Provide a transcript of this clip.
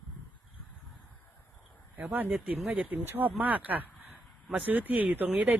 แถวบ้านยายติ๋มก็ยายติ๋มชอบมากค่ะ มาซื้อที่อยู่ตรงนี้ได้